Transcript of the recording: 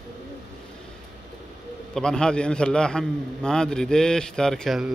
طبعا هذه أنثى اللاحم ما أدري ليش تاركه.